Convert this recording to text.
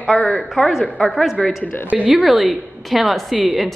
Our car's very tinted. You really cannot see into